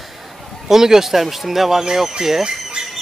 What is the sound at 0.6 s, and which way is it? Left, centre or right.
Speech, centre.